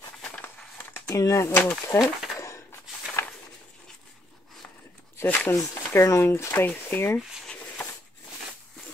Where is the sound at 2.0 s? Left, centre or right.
Left.